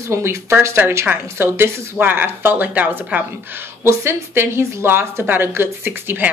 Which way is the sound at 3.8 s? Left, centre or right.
Right.